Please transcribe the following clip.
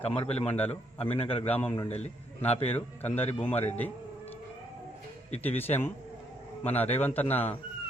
కమ్మర్పల్లి మండలం అమీర్నగర్ గ్రామం నుండి నా పేరు కందారి భూమారెడ్డి. ఇట్టి విషయం మన రేవంత్ అన్న.